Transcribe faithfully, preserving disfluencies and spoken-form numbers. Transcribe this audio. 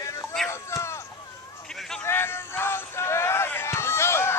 Keep it coming.